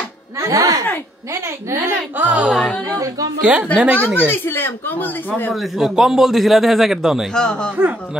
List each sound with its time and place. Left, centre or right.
0.4 s a woman's voice: right
2.1 s speech: right
2.5 s a man's voice: centre
3.3 s a woman's voice: centre
3.9 s speech: left
5.5 s a man's voice: centre
7.3 s speech: centre